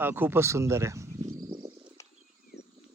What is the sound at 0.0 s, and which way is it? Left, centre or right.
Speech, centre.